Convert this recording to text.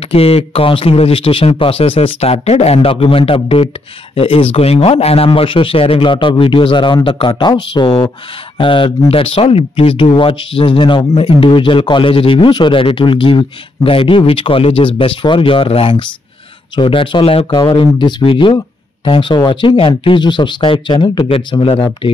Ke counseling registration process has started and document update is going on, and I'm also sharing a lot of videos around the cutoff. So that's all. Please do watch individual college review so that it will guide you which college is best for your ranks. So that's all I have covered in this video. Thanks for watching, and please do subscribe channel to get similar updates.